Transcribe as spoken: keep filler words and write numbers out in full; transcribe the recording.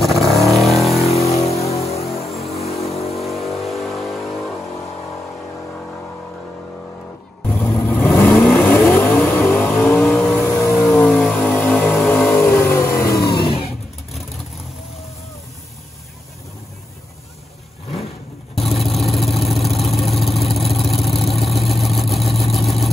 (no speech)